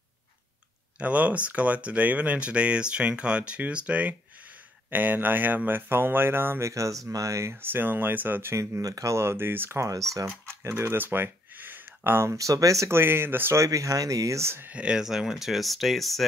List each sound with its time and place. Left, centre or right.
1.0 s speech: right
6.6 s speech: right
7.6 s speech: right
8.8 s speech: right
9.1 s speech: right
12.4 s speech: right
12.9 s speech: right
13.6 s speech: right
14.7 s speech: centre